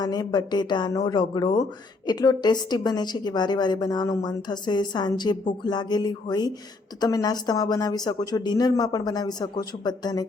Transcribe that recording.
અને બટેટાનો રગડો એટલો ટેસ્ટી બને છે કે વારે વારે બનાવવાનું મન થશે. સાંજે ભૂખ લાગેલી હોય તો તમે નાસ્તામાં બનાવી શકો છો, ડિનરમાં પણ બનાવી શકો છો. બધાને.